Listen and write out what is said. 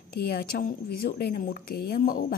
Thì trong ví dụ đây là một cái mẫu.